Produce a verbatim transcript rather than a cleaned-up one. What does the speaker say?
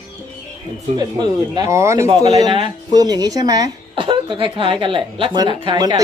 เป็นฟืม เป็นหมื่นนะ อ๋อนี่ จะบอกอะไรนะ ฟืมอย่างนี้ใช่ไหม ก็คล้ายๆกันแหละ ลักษณะคล้ายกัน